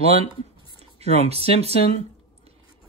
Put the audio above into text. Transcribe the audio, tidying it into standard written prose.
Blunt, Jerome Simpson.